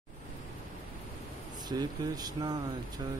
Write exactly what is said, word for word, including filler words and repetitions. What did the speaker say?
Shri Krishna.